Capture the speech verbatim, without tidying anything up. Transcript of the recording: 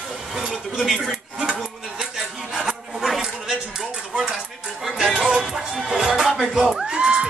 Rhythm, let the rhythm be free. Look at the one that let that heat. I don't ever wanna be the one to let you go, but the words I spit will bring that road. Watch me go, up and go.